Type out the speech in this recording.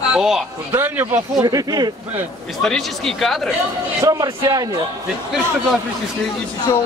О! Дай мне пофоткать, ну, блядь. Исторические кадры. Что, марсиане? Я теперь что прийти, еще.